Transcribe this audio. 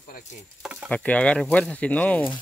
Para que agarre fuerza, si no.